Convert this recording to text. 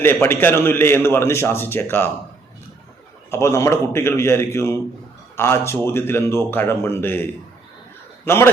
പഠിക്കാനൊന്നുമില്ലേ എന്ന് പറഞ്ഞ് ശാസിച്ചേക്കാം. അപ്പോൾ നമ്മുടെ കുട്ടികൾ വിചാരിക്കും ആ ചോദ്യത്തിൽ എന്തോ കഴമ്പുണ്ട്. നമ്മുടെ